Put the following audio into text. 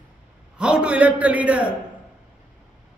How to elect a leader?